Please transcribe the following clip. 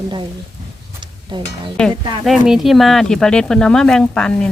ได้หลาย ได้มีที่มาที่ป้าเล็ดเพิ่นเอามาแบ่งปันนี่